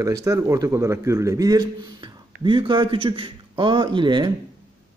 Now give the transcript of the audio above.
Arkadaşlar ortak olarak görülebilir. Büyük A küçük A ile